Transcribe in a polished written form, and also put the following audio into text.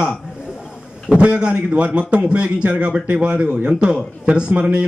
ఉపయోగానికి వారు మొత్తం ఉపయోగించారు కాబట్టి వారు ఎంతో చిరస్మరణీయులు.